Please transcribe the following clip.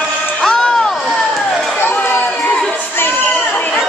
Oh!